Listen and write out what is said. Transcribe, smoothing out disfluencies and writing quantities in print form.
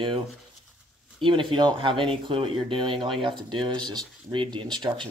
Even if you don't have any clue what you're doing, all you have to do is just read the instruction.